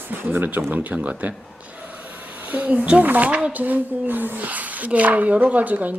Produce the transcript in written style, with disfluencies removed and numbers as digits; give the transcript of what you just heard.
오늘은 좀 명쾌한 것 같아. 좀 마음에 드는 게 여러 가지가.